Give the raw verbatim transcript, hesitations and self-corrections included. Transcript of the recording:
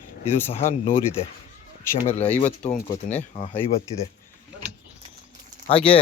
ಇದು ಸಹ ನೂರಿದೆ. ಕ್ಷಮೆ ಇರಲಿ, ಐವತ್ತು ಅನ್ಕೋತೀನಿ. ಹಾಂ, ಐವತ್ತಿದೆ. ಹಾಗೆ.